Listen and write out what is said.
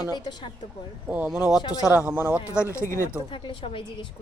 তো স্বার্থপর। ও মানে অর্থ ছাড়া, মানে অর্থ থাকলে ঠিকই নিত। অর্থ থাকলে সবাই জিজ্ঞেস।